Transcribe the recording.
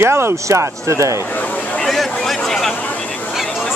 Yellow shots today.